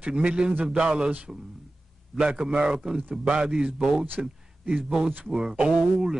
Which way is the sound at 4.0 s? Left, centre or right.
Right.